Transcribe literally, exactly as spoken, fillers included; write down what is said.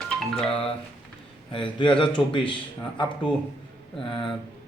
আমরা দুই হাজার চব্বিশ আপ টু।